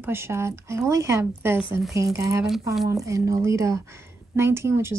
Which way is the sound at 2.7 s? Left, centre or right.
Centre.